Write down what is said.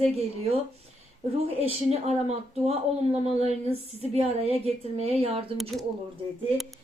Geliyor. Ruh eşini aramak, dua olumlamalarınız sizi bir araya getirmeye yardımcı olur dedi.